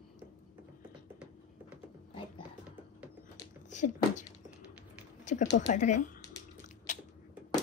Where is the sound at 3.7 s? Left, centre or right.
Left.